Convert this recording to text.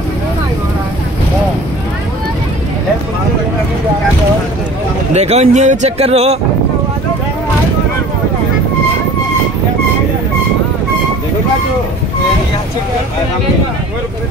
देखो, ये चेक कर रहो।